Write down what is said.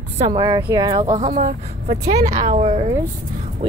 Somewhere here in Oklahoma for 10 hours.